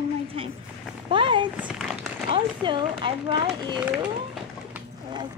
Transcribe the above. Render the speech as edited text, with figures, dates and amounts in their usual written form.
More time. But also, I brought you.